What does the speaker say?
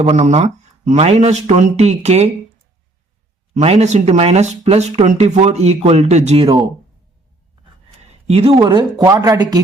பண்ணோம்னா minus 20k minus into minus plus 24 equal to 0. இது ஒரு குவாட்ராட்டிக்.